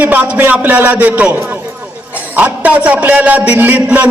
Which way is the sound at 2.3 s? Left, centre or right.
Right.